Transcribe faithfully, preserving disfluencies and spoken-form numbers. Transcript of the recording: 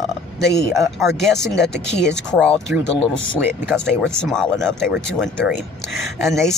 They uh, are guessing that the kids crawled through the little slit because they were small enough. They were two and three. And they